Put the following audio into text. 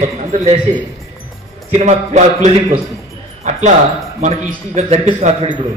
అందరూ లేచి సినిమా క్లోజింగ్కి వస్తుంది. అట్లా మనకి జరిపిస్తున్నారు ఇప్పుడు.